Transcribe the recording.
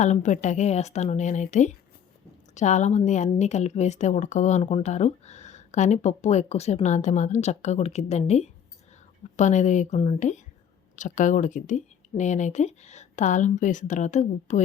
తాలింపు పెట్టాకే వేస్తాను నేనైతే. చాలామంది అన్నీ కలిపి వేస్తే ఉడకదు అనుకుంటారు, కానీ పప్పు ఎక్కువసేపు నానితే మాత్రం చక్కగా ఉడికిద్దండి. ఉప్పు అనేది వేయకుండా ఉంటే చక్కగా ఉడికిద్ది. నేనైతే తాలింపు వేసిన తర్వాత ఉప్పు.